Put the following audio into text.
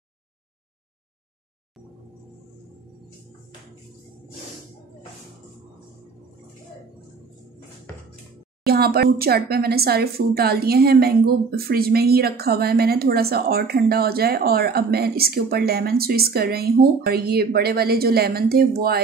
यहाँ पर फ्रूट चाट में मैंने सारे फ्रूट डाल दिए हैं। मैंगो फ्रिज में ही रखा हुआ है मैंने, थोड़ा सा और ठंडा हो जाए। और अब मैं इसके ऊपर लेमन स्क्वीज़ कर रही हूँ। और ये बड़े वाले जो लेमन थे वो आए।